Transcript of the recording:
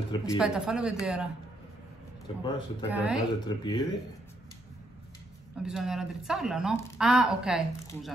Tre piedi. Aspetta, fallo vedere. Cioè qua si attacca la base a tre piedi. Ma bisogna raddrizzarla, no? Ah, ok, scusa.